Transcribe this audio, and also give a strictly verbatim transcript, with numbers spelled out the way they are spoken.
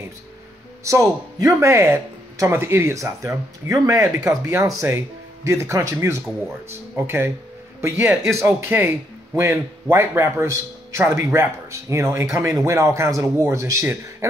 So you're mad, talking about the idiots out there, you're mad because Beyonce did the Country Music Awards, okay? But yet it's okay when white rappers try to be rappers, you know, and come in and win all kinds of awards and shit. And